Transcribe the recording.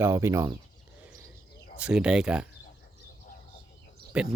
ก่าพี่น้อง ซื้อใดกะ เป็น